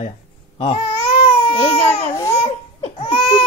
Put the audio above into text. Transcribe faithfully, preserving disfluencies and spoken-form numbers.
हाँ। ये क्या कर रही?